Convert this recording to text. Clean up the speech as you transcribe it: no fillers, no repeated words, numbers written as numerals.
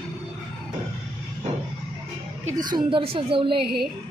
किती सुंदर सजवलंय हे.